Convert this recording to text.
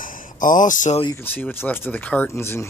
Also, you can see what's left of the cartons in